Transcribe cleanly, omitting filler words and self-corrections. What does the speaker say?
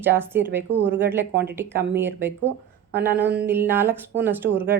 ಜಾಸ್ತಿ ಇರಬೇಕು, ಹುರ್ಗಡ್ಲೆ ಕ್ವಾಂಟಿಟಿ ಕಮ್ಮಿ ಇರಬೇಕು. ನಾನೊಂದು ಇಲ್ಲಿ 4 ಸ್ಪೂನಷ್ಟು ಹುರ್ಗಡ್ಲೆ.